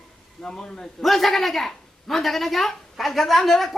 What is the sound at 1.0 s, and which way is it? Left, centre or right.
A man's voice, centre.